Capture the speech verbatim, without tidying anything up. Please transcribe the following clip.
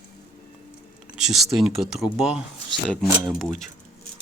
Чистенька труба, все як має бути.